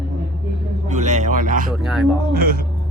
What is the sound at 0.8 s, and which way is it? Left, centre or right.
Speech, right.